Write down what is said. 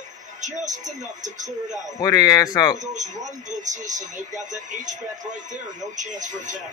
Just enough to clear it out. Where they ass out? Those run blitzes, and they've got that H-back right there. No chance for attack.